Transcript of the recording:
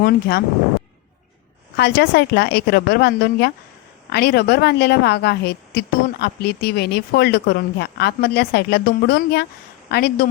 घ्या. खालच्या साईडला एक रबर बांधून घ्या आणि रबर बांधलेला भाग आहे तिथून आपली ती वेणी फोल्ड करून घ्या. आतमधल्या साईडला दुमडून घ्या आणि.